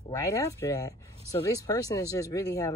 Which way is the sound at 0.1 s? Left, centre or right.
Centre.